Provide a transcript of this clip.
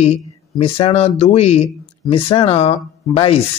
ମିଶାଣ 2 ମିଶାଣ 22।